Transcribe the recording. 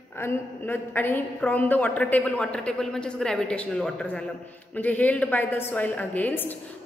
आणि from the water table. Water table म्हणजेच gravitational water झालं, म्हणजे held by the soil against.